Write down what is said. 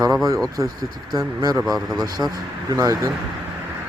Karabay Oto Estetik'ten merhaba arkadaşlar. Günaydın.